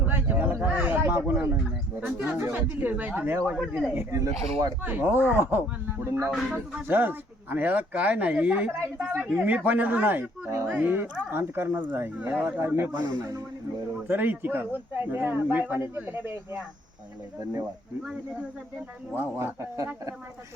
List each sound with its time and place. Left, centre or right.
0.0 s a sound: right
0.9 s a sound: right
2.0 s speech: centre
4.8 s speech: right
6.1 s speech: right
6.5 s speech: right
19.1 s speech: right